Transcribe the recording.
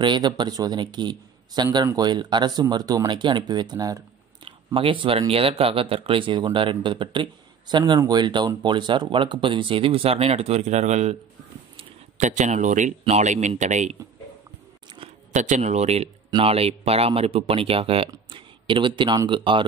பிரேத பரிசோதனைக்கு சங்கரன்கோயில் அரசு மருத்துவமனைக்கு அனுப்பி வைத்தனர். மகேஸ்வரன் எதற்காக தற்கொலை செய்து கொண்டார் என்பது பற்றி சங்கரன்கோயில் டவுன் போலீசார் வழக்கு பதிவு செய்து விசாரணை நடத்தி வருகிறார்கள். தச்சநல்லூரில் நாளை மின்தடை. தச்சநல்லூரில் நாளை பராமரிப்பு பணிக்காக 24/6.